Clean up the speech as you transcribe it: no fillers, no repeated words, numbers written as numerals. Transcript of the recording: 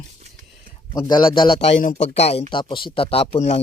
Magdala-dala tayo ng pagkain tapos itatapon lang.